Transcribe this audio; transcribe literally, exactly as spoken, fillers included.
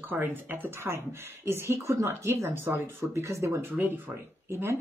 Corinth at the time is he could not give them solid food because they weren't ready for it. Amen.